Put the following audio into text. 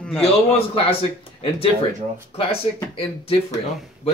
The yellow one's classic and different. Classic and different. No. But